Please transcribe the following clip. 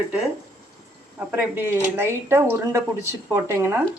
அப்புறம் இப்படி லைட்டாக உருண்டை பிடிச்சி போட்டிங்கன்னா.